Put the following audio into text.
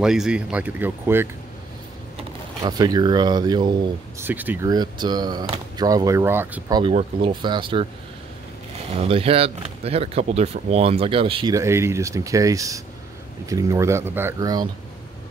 Lazy, I like it to go quick. I figure the old 60 grit driveway rocks would probably work a little faster. They had a couple different ones. I got a sheet of 80 just in case. You can ignore that in the background.